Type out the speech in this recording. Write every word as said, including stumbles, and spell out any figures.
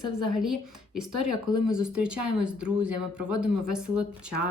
Це взагалі історія, коли ми зустрічаємось з друзями, проводимо весело час.